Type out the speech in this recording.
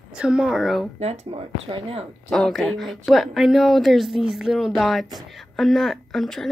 Tomorrow. Not tomorrow, it's right now. Okay. But I know there's these little dots. I'm trying.